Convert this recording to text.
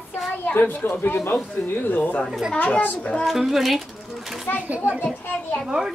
Deb's got a bigger mouth than you, though. Nathaniel Jasper. Too funny.